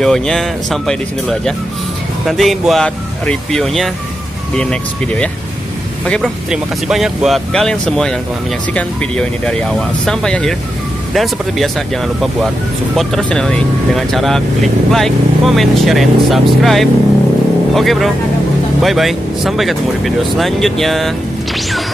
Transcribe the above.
Videonya sampai di sini dulu aja. Nanti buat reviewnya di next video ya. Oke bro, terima kasih banyak buat kalian semua yang telah menyaksikan video ini dari awal sampai akhir. Dan seperti biasa, jangan lupa buat support terus channel ini dengan cara klik like, comment, share, and subscribe. Oke bro, bye-bye. Sampai ketemu di video selanjutnya.